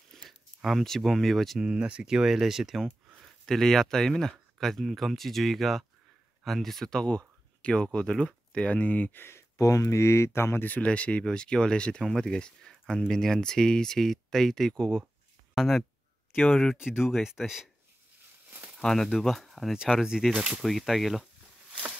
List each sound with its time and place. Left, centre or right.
0.1 s a sound: centre
0.6 s speech: centre
1.6 s speech: right
3.4 s speech: centre
8.6 s speech: left
9.1 s speech: left
9.6 s speech: left
10.7 s speech: left
12.0 s speech: centre
15.5 s speech: centre
18.8 s speech: centre
19.8 s speech: centre
20.6 s speech: centre